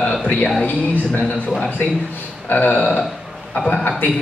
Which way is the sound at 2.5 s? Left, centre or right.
Left.